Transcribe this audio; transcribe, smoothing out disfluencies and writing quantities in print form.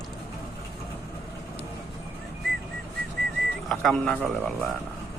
আকাম না করলে ভালো লাগে না।